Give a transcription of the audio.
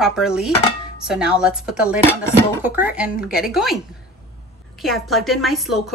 Properly. So now let's put the lid on the slow cooker and get it going. Okay, I've plugged in my slow cooker.